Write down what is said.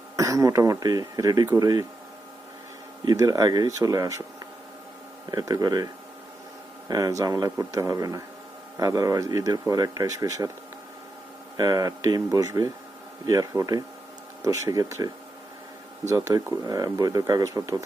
মোটামুটি রেডি করেই ঈদের আগেই চলে আসুন, এতে করে ঝামেলায় পড়তে হবে না। আদারওয়াইজ ঈদের পর একটা স্পেশাল টিম বসবে এয়ারপোর্টে, তো সেক্ষেত্রে যতই বৈধ কাগজপত্র।